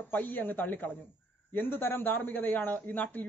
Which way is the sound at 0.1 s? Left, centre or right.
Left.